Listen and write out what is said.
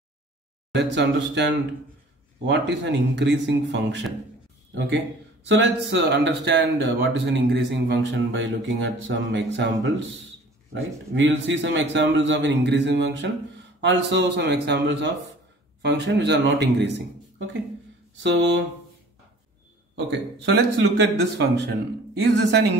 Let's understand what is an increasing function. Okay, so let's understand what is an increasing function by looking at some examples, right? We will see some examples of an increasing function, also some examples of function which are not increasing. Okay, so let's look at this function. Is this an